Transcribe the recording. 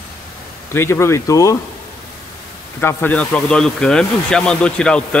O cliente aproveitou que tava fazendo a troca do óleo do câmbio, já mandou tirar o tanque.